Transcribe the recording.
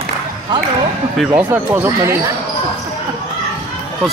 Hallo. Wie was dat? Ik was op mijn...